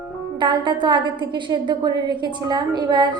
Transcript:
ডালটা তো আগে থেকে সেদ্ধ করে রেখেছিলাম। এবার